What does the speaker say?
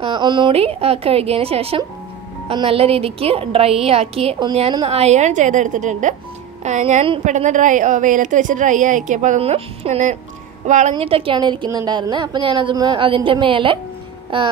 ഒന്നുകൂടി കഴുകിയതിന് ശേഷം നല്ല രീതിക്ക് ഡ്രൈ ആക്കി ഒന്ന് ഞാനൊന്ന് അയേൺ ചെയ്തെടുത്തിട്ടുണ്ട്. ഞാൻ പെട്ടെന്ന് വെയിലത്ത് വെച്ച് ഡ്രൈ ആക്കിയപ്പോൾ അതൊന്ന് ഇങ്ങനെ വളഞ്ഞിട്ടൊക്കെയാണ് ഇരിക്കുന്നുണ്ടായിരുന്നത്. അപ്പോൾ ഞാനത് അതിന്റെ മേലെ